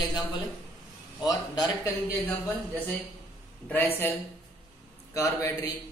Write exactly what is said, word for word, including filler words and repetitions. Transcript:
Example है। और direct current के एग्जांपल जैसे dry cell, car battery.